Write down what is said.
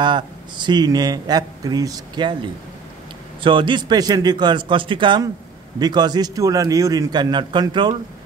Sine acris cali. So this patient requires causticum because stool and urine cannot control.